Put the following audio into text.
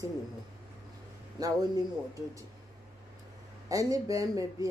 Ne mu na onim ɔdɔ di. Ɛne barima bi.